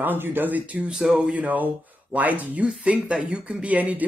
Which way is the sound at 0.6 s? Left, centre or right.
Right.